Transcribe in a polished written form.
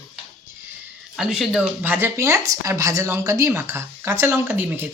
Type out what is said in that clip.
আলু সেদ্ধ, ভাজা পেঁয়াজ আর ভাজা লঙ্কা দিয়ে মাখা, কাঁচা লঙ্কা দিয়ে মেখেছি।